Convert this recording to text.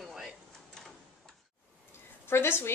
White. For this week,